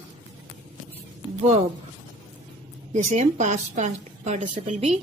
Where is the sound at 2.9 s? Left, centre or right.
Right.